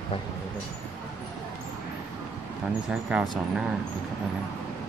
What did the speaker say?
ตอนนี้ใช้กาวสองหน้าติดเข้าไปแล้ว